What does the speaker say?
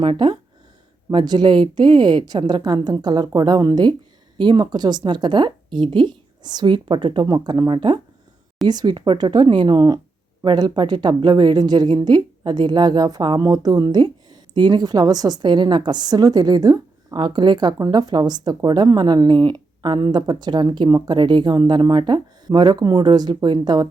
అన్నమాట. మధ్యలో అయితే చంద్రకాంతం కలర్ కూడా ఉంది. ఈ మొక్క చూస్తున్నారు కదా, ఇది స్వీట్ పొటాటో మొక్క అన్నమాట. ఈ స్వీట్ పొటాటో నేను వెడల్పాటి టబ్లో వేయడం జరిగింది. అది ఇలాగా ఫామ్ అవుతూ ఉంది. దీనికి ఫ్లవర్స్ వస్తాయని నాకు అస్సలు తెలియదు. ఆకులే కాకుండా ఫ్లవర్స్తో కూడా మనల్ని ఆనందపరచడానికి మొక్క రెడీగా ఉందన్నమాట. మరొక 3 రోజులు పోయిన తర్వాత.